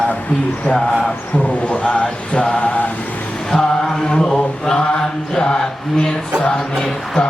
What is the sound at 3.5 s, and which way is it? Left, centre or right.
Mantra, centre.